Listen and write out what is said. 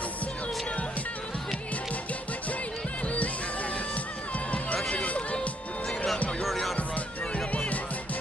Actually, think about, oh, you're already on the ride. You're already up on the ride.